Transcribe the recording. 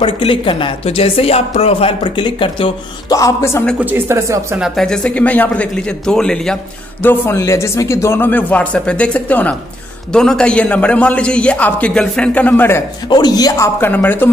पर क्लिक करना है। तो जैसे ही आप प्रोफाइल पर क्लिक करते हो तो आपके सामने कुछ इस तरह से ऑप्शन आता है। जैसे कि मैं यहाँ पर देख लीजिए दो ले लिया, दो फोन ले लिया, जिसमें कि दोनों में व्हाट्सएप है, देख सकते हो ना, दोनों का ये नंबर है। मान लीजिए ये आपके गर्लफ्रेंड का नंबर है और ये आपका नंबर है, तो।